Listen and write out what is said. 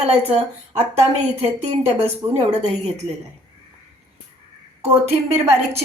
घालायचं. आत्ता मी इथे 3 टेबलस्पून एवढं दही घेतलेलं आहे. कोथिंबीर बारीक.